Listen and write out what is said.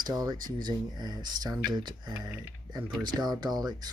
Daleks using standard Emperor's Guard Daleks.